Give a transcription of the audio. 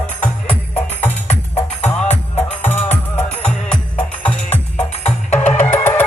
बुझेगी आग हमारे सीने की।